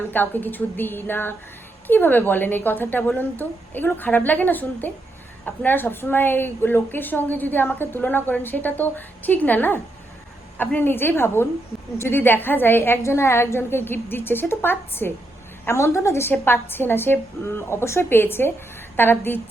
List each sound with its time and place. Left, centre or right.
0.1 s a woman's voice: centre